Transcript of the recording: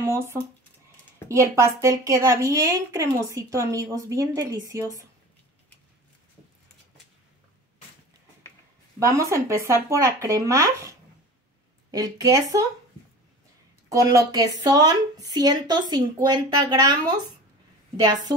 Cremoso. Y el pastel queda bien cremosito, amigos, bien delicioso. Vamos a empezar por acremar el queso con lo que son 150 gramos de azúcar.